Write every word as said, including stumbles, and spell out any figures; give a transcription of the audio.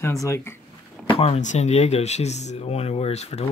Sounds like Carmen Sandiego. She's the one who wears fedora.